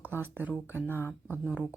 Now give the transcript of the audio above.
Класти руки на одну руку.